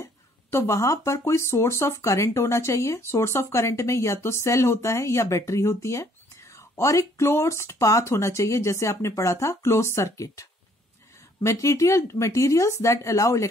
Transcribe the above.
तो वहां पर कोई source of current होना चाहिए। Source of current में या तो सेल होता है या बैटरी होती है, और एक क्लोज्ड पाथ होना चाहिए, जैसे आपने पढ़ा था close circuit. Materials that allow.